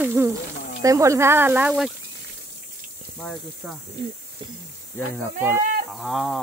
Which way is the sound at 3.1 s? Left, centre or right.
Centre.